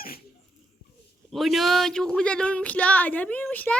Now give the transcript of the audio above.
Ana çok güzel olmuş la. Ada büyümüş la.